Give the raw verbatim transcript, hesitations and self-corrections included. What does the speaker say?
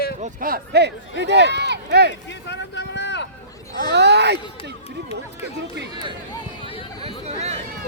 그렇지, 가! 해! 일 대! 해! 뒤에 사람 잡아라. 아이, 진짜 이 드리블 어떻게 그렇게.